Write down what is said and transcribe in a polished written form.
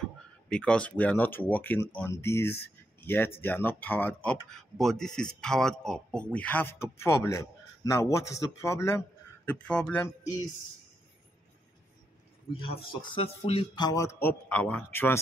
because we are not working on these yet. They are not powered up, but this is powered up. But we have a problem. Now, what is the problem? The problem is we have successfully powered up our